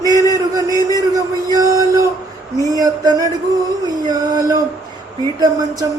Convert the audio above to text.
నేనెరుగ నేనెరుగ ఉయ్యాలో, మీ అత్త నడుగు ఉయ్యాలో, పీట మంచం.